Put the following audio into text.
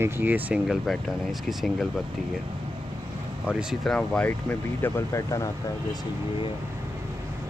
एक ये single pattern है, इसकी सिंगल पत्ती है। और इसी तरह वाइट में भी डबल पैटर्न आता है, जैसे ये है।